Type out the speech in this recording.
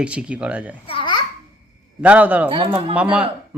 দেখছি কি করা যায়। দাঁড়াও দাঁড়াও, মামা মামা।